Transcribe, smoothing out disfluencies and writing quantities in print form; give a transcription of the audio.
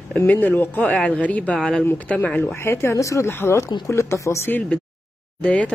من الوقائع الغريبة على المجتمع الواحاتي. هنسرد لحضراتكم كل التفاصيل بداية.